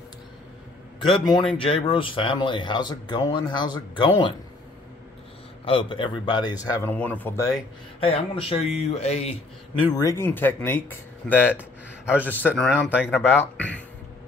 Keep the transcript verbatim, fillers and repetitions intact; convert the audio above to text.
Good morning, J-Bros family. How's it going? How's it going? I hope everybody is having a wonderful day. Hey, I'm gonna show you a new rigging technique that I was just sitting around thinking about.